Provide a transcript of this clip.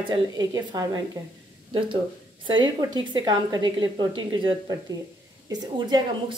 Channel AK pharma and care. दोस्तों, शरीर को ठीक से काम करने के लिए प्रोटीन की जरूरत पड़ती है। इसे ऊर्जा का मुख्य।